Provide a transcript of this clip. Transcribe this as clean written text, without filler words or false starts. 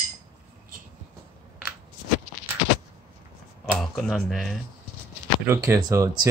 아, 끝났네. 이렇게 해서.